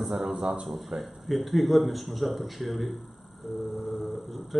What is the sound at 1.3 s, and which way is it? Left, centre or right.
A man's voice, centre.